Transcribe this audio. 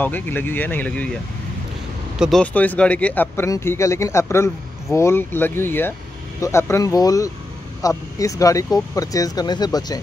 कि लगी हुई है नहीं लगी हुई है। तो दोस्तों इस गाड़ी के एप्रन ठीक है, लेकिन एप्रन वॉल लगी हुई है, तो एप्रन वॉल अब इस गाड़ी को परचेज़ करने से बचें।